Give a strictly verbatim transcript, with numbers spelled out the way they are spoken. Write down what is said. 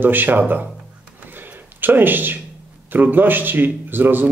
Dosiada. Część trudności zrozumienia.